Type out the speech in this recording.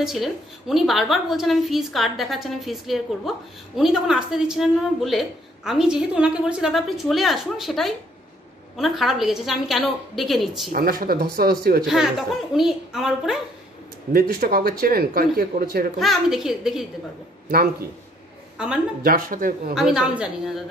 ছিলেন, উনি বারবার বলছেন আমি ফিজ কার্ড দেখাচ্ছেন, আমি ফিজ ক্লিয়ার করব। উনি তখন আসতে দিচ্ছিলেন না বলে আমি যেহেতু ওনাকে বলেছি দাদা আপনি চলে আসুন, সেটাই ওনার খারাপ লেগেছে যে আমি কেন ডেকে নিচ্ছি। আপনার সাথে ধস্তাধস্তি হয়েছে? হ্যাঁ, তখন উনি আমার উপরে। নির্দিষ্ট কাউকে চেনেন, কে করেছে এরকম? হ্যাঁ, আমি দেখিয়ে দেখিয়ে দিতে পারবো। নাম কি? আমার নাম? যার সাথে আমি নাম জানি না দাদা।